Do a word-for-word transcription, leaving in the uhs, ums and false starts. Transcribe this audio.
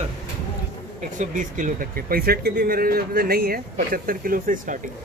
एक सौ बीस किलो तक के, पैंसठ के भी मेरे से नहीं है, पचहत्तर किलो से स्टार्टिंग।